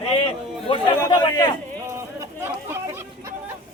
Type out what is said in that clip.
मोठा कुठं?